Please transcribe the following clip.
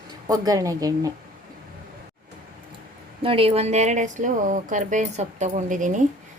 ಒಗ್ಗರಣೆಗೆ ಎಣ್ಣೆ. ನೋಡಿ, ಒಂದೆರಡು ಎಸಲು ಕರ್ಬೇವಿನ ಸೊಪ್ಪು ತೊಗೊಂಡಿದ್ದೀನಿ.